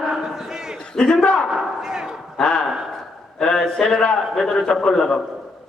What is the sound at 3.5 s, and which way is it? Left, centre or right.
Speech, centre.